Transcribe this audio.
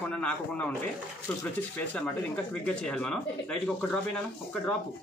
నాకకుండా ఉంటే. సో ఇప్పుడు వచ్చేసి పేస్ట్ అనమాట. ఇది ఇంకా క్విక్గా చేయాలి మనం. లైట్గా ఒక్క డ్రాప్ అయినా, ఒక్క డ్రాప్.